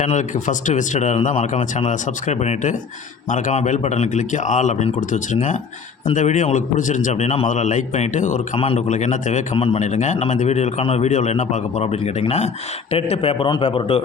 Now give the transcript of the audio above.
சேனலுக்கு ஃபஸ்ட்டு விசிட்டடாக இருந்தால் மறக்காமல் சேனலை சப்ஸ்கிரைப் பண்ணிவிட்டு மறக்காமல் பெல் பட்டனை கிளிக்கி ஆல் அப்படின்னு கொடுத்து வச்சுருங்க. இந்த வீடியோ உங்களுக்கு பிடிச்சிருந்துச்சி அப்படின்னா முதல்ல லைக் பண்ணிவிட்டு ஒரு கமெண்ட் உங்களுக்கு என்ன தேவையோ கமெண்ட் பண்ணிடுங்க. நம்ம இந்த வீடியோக்கான வீடியோவில் என்ன பார்க்க போகிறோம் அப்படின்னு கேட்டிங்கன்னா, TET paper 1 paper 2.